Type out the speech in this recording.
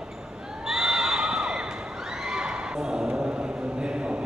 เสาทีมกรุงเทพของ